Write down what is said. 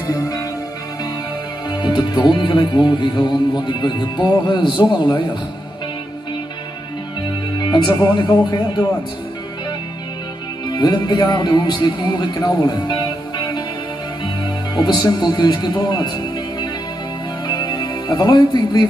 Dat 't per óngelök waor gegaon, want ich bön gebaore zónger luier. En zo gaon ich ouch gaer doad. Wil ein bejaardehoes neet oere knauwele. Op ein simpel keuske braod. En veurluipig blief